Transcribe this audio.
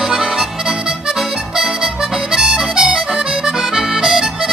(no speech)